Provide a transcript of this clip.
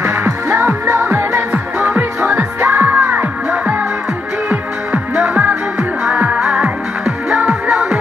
No, no limits, we'll reach for the sky. No valley too deep, no mountain too high. No, no.